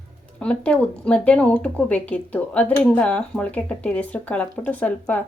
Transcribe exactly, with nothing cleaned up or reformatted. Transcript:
ಮತ್ತು ಉದ್ ಮಧ್ಯಾಹ್ನ ಊಟಕ್ಕೂ ಬೇಕಿತ್ತು. ಅದರಿಂದ ಮೊಳಕೆ ಕಟ್ಟಿದ ಹೆಸ್ರು ಕಾಳು ಹಾಕ್ಬಿಟ್ಟು ಸ್ವಲ್ಪ.